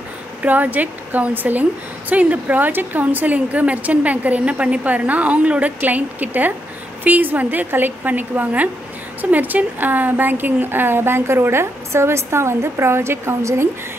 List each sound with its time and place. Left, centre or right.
0.4 s a woman's voice: right